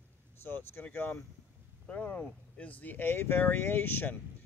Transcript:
So it's going to come, boom, is the A variation.